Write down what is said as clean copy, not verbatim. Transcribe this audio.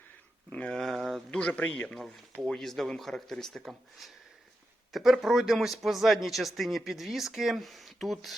Дуже приємно по їздовим характеристикам. Тепер пройдемось по задній частині підвіски. Тут